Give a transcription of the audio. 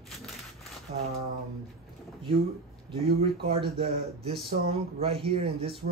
Do you record this song right here in this room?